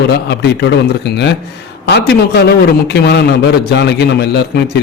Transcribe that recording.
ஒரு அப்டேட்டோட வந்திருக்குங்க. அதிமுகவில் ஒரு முக்கியமான நபர் ஜானகி, நம்ம எல்லாருக்குமே தெரியும்.